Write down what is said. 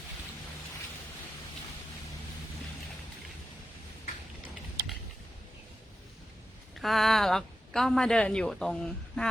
ค่ะแล้วก็มาเดินอยู่ตรงหน้า